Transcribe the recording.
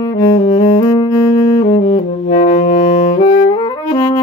(no speech)